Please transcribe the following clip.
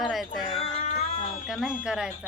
करायचा आहे का नाही करायचा.